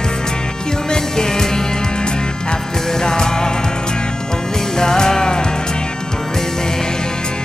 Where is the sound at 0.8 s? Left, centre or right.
Left.